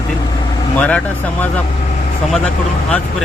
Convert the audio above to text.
मराठा समाजाकडून आजपर्यंत.